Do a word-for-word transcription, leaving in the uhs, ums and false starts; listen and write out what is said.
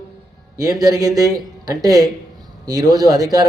ఏం జరిగింది అంటే ఈరోజు అధికార.